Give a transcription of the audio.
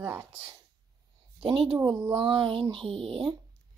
That. Then you do a line here.